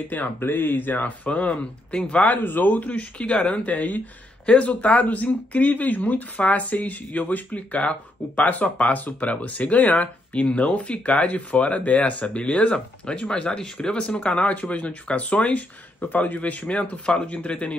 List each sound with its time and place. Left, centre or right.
0.1 s speech: left
1.5 s speech: left
2.3 s speech: left